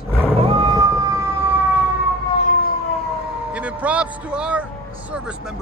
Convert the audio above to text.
Giving props to our service members.